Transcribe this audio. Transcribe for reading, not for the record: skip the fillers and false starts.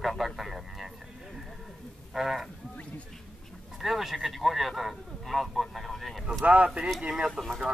Контактами обменяемся. Следующая категория — это у нас будет награждение. За третье место.